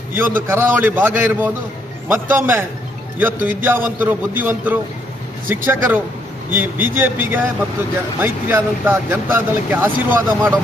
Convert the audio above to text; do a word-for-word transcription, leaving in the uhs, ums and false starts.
ಈ ಒಂದು ಕರಾವಳಿ ಭಾಗ ಇರ್ಬೋದು, ಮತ್ತೊಮ್ಮೆ ಇವತ್ತು ವಿದ್ಯಾವಂತರು, ಬುದ್ಧಿವಂತರು, ಶಿಕ್ಷಕರು ಈ ಬಿ ಜೆ ಪಿಗೆ ಮತ್ತು ಜ ಮೈತ್ರಿಯಾದಂಥ ಜನತಾದಳಕ್ಕೆ ಆಶೀರ್ವಾದ ಮಾಡೋ.